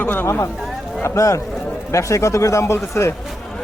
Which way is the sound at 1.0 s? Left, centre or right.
Left.